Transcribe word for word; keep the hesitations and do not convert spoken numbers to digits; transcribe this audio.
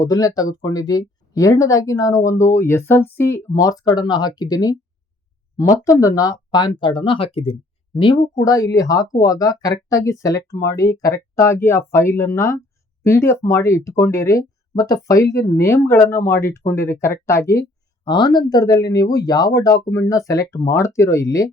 ಮೊದಲನೇ ತೆಗೆದುಕೊಂಡಿದ್ದೀನಿ. ಎರಡನೇದಾಗಿ ನಾನು ಒಂದು S L C marks card ಅನ್ನ ಹಾಕಿದ್ದೀನಿ, ಮತ್ತೊಂದನ್ನ ಪ್ಯಾನ್ ಕಾರ್ಡ್ ಅನ್ನ ಹಾಕಿದ್ದೀನಿ. ನೀವು ಕೂಡ ಇಲ್ಲಿ ಹಾಕುವಾಗ ಕರೆಕ್ಟಾಗಿ ಸೆಲೆಕ್ಟ್ ಮಾಡಿ, ಕರೆಕ್ಟಾಗಿ ಆ ಫೈಲ್ ಅನ್ನ P D F ಮಾಡಿ ಇಟ್ಕೊಂಡಿರಿ, ಮತ್ತೆ ಫೈಲ್ಗೆ ನೇಮ್ಗಳನ್ನ ಮಾಡಿ ಇಟ್ಕೊಂಡಿರಿ ಕರೆಕ್ಟಾಗಿ. ಆ ನಂತರದಲ್ಲಿ ನೀವು ಯಾವ ಡಾಕ್ಯುಮೆಂಟ್ ನ ಸೆಲೆಕ್ಟ್ ಮಾಡ್ತೀರೋ ಇಲ್ಲಿ.